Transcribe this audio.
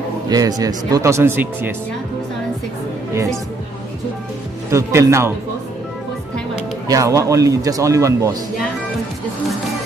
Yes. 2006, yes. Yeah, 2006. Yes. Six, two, Till now. First Taiwan. Yeah, just only one boss. Yeah, just one.